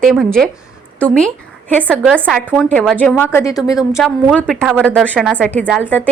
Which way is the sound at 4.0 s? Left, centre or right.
Centre.